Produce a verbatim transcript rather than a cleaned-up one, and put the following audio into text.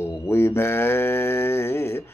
We may.